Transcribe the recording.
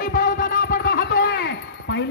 पळवताना आपण पाहतोय.